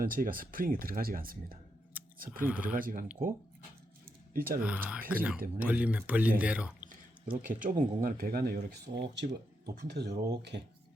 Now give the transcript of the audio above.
저희가 스프링이 들어가지가 않습니다. 스프링이 들어가지가 않고 일자로 펴지기 그냥 때문에 벌리면 벌린 네. 대로. 이렇게 좁은 공간을 배관을 이렇게 쏙 집어 높은 데서 이렇게.